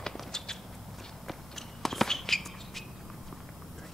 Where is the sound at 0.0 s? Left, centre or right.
Centre.